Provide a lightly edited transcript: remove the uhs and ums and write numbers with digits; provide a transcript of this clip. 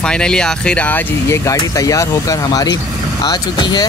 Finally आखिर आज ये गाड़ी तैयार होकर हमारी आ चुकी है।